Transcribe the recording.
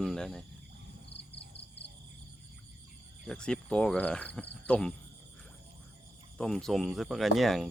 แล้วนี่ จัก 10 โตก็ต้มส้มใส่ผักกะแยง